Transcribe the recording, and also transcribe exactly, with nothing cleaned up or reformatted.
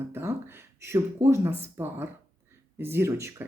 Так, щоб кожна з пар зірочка.